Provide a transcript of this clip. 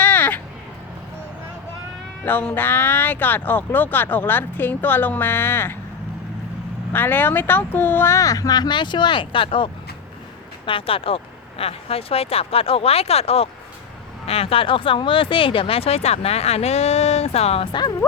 ลงได้กอดอกลูกกอดอกแล้วทิ้งตัวลงมา มาเร็วไม่ต้องกลัว มาแม่ช่วยกอดอก มากอดอกอ่ะช่วยจับกอดอกไว้กอดอก อ่ะกอดอกสองมือสิเดี๋ยวแม่ช่วยจับนะอ่ะหนึ่งสองสาม